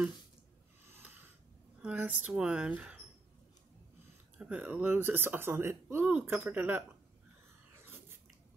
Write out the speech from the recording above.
Last one. I put loads of sauce on it. Ooh, covered it up.